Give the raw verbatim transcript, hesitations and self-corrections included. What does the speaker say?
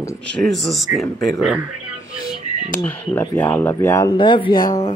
Jesus, getting bigger. Love y'all, love y'all, love y'all.